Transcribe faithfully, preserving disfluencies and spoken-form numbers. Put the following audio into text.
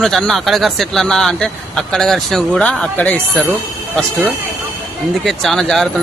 అన్న అక్కడ కరిస్తే ఎట్లన్నా అంటే అక్కడ కరిచినా కూడా అక్కడే ఇస్తారు ఫస్ట్. అందుకే చాలా జాగ్రత్త.